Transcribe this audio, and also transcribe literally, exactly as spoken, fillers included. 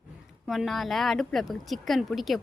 உன்னால் அடுப்பில் இப்போ சிக்கன் பிடிக்க.